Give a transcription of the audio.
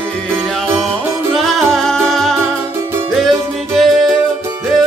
A honra Deus me deu, Deus.